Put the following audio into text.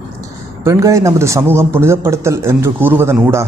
பெண்களை நமது சமூகம் புனிதப்படுத்தல் என்று கூறுவதன் ஊடாக.